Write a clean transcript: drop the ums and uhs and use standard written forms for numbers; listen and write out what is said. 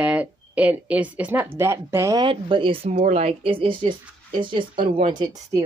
And it's not that bad, but it's more like it's just unwanted still.